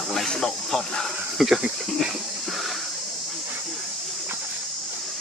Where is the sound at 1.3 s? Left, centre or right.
Centre.